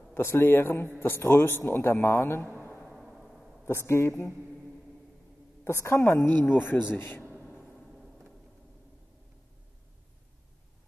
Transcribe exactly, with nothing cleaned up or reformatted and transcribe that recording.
Das Lehren, das Trösten und Ermahnen, das Geben, das kann man nie nur für sich.